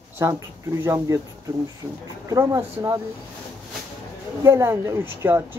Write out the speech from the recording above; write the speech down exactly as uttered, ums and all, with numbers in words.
Sen tutturacağım diye tutturmuşsun. Tutturamazsın abi. Gelen de üç kağıtçı.